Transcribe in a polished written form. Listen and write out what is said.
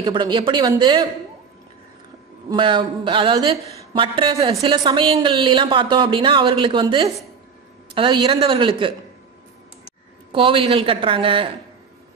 எப்படி வந்து அதாவது மற்ற சில சமயங்கள்லாம் பார்த்தோம் அப்படின்னா அவர்களுக்கு வந்து, அதாவது இறந்தவர்களுக்கு கோவில்கள் கட்டுறாங்க.